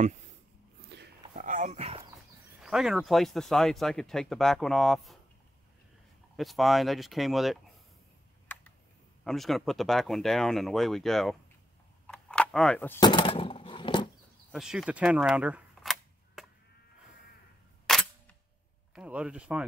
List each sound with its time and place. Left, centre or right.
0.8 s a sound: right
1.3 s a sound: right
2.6 s speech: centre
6.3 s speech: centre
9.2 s speech: centre
12.1 s a sound: centre; by 14.0 s left
14.5 s camera: centre
17.8 s single-lens reflex camera: centre
18.9 s speech: centre